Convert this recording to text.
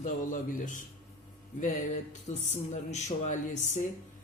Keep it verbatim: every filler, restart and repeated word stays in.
Da olabilir. Ve evet, tılsımların şövalyesi.